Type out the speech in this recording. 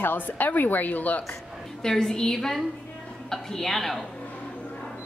Everywhere you look. There's even a piano.